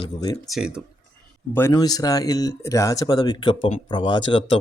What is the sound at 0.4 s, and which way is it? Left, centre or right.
Speech, centre.